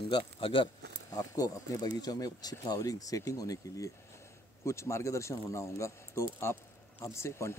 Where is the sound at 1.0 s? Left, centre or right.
Left.